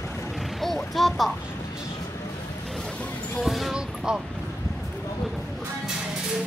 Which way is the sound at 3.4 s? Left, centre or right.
Centre.